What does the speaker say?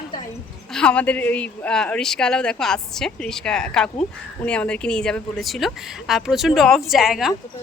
আমাদের এই রিস্কালাও দেখো আসছে, রিস্কা কাকু, উনি আমাদেরকে নিয়ে যাবে বলেছিল। আর প্রচণ্ড অফ জায়গা।